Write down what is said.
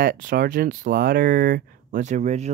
Sergeant Slaughter was originally.